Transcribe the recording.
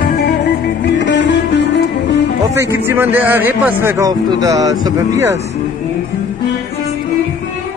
Hoffentlich gibt es jemanden, der Arepas verkauft oder Sopaipillas.